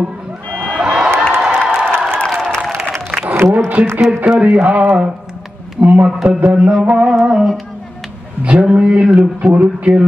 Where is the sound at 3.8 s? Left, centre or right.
Right.